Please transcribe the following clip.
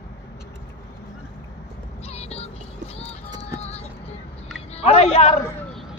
अरे यार।